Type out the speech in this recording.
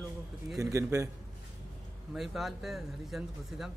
लोगों पे किए। किन किन पे? महिपाल पे, हरिचंद, खुशीराम।